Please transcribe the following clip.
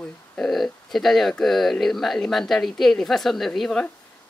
C'est-à-dire que les mentalités, les façons de vivre.